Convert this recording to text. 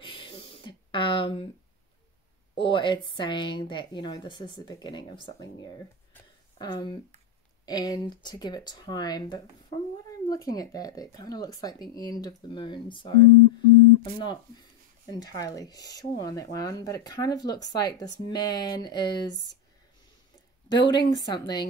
Or it's saying that, you know, this is the beginning of something new. And to give it time. But from what I'm looking at that, that kind of looks like the end of the moon. So I'm not entirely sure on that one, but it kind of looks like this man is building something.